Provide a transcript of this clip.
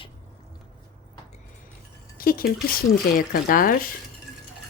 Kekim pişinceye kadar.